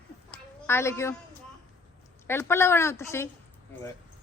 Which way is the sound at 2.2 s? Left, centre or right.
Centre.